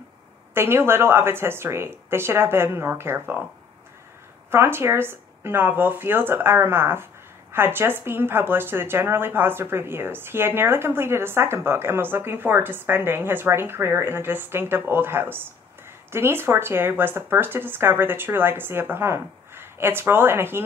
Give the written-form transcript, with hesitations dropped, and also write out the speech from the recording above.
They knew little of its history. They should have been more careful. Frontier's novel, Fields of Aramath, had just been published to the generally positive reviews. He had nearly completed a second book and was looking forward to spending his writing career in the distinctive old house. Denise Fortier was the first to discover the true legacy of the home, its role in a